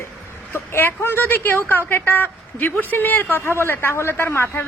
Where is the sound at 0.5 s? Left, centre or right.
Left.